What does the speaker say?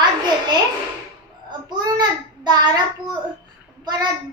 आत गेले. पूर्ण दार परत.